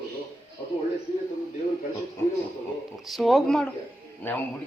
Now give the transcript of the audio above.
ಅಥವಾ ಒಳ್ಳೆ ಸೀರೆ ತಂದು ದೇವ್ರ ಕಳಶಕ್ಕೆ ಸೀರೆ ಉಡ್ಸೋದು. ಸೋಗ್ ಮಾಡು. ನಮ್ಮ.